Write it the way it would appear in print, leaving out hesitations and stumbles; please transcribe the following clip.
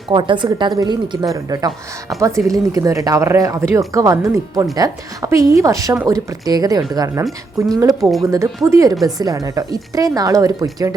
Quarters കിട്ടാതെ വെളിയിൽ നിൽക്കുന്നവരുണ്ട് കേട്ടോ. അപ്പോൾ സിവിലിൽ നിൽക്കുന്നവരുണ്ട്, അവരുമൊക്കെ വന്ന് നിൽപ്പുണ്ട്. അപ്പോൾ ഈ വർഷം ഒരു പ്രത്യേകതയുണ്ട്. കാരണം കുഞ്ഞുങ്ങൾ പോകുന്നത് പുതിയൊരു ബസ്സിലാണ് കേട്ടോ. ഇത്രയും നാളും അവർ പൊയ്ക്കൊണ്ടിരുന്നത്.